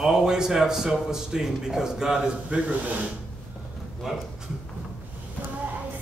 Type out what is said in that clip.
Always have self-esteem because God is bigger than you. What?